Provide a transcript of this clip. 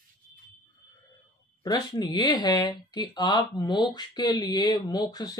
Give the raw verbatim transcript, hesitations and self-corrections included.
प्रश्न ये है कि आप मोक्ष के लिए मोक्ष से।